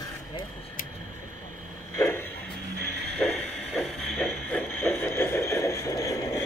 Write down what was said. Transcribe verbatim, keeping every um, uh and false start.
Regels fan.